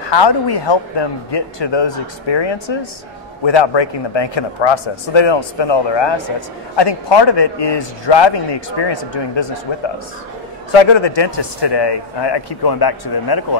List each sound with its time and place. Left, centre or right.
0.0 s a man's voice: left
10.7 s a man's voice: left